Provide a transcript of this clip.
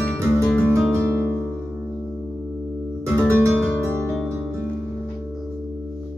(no speech)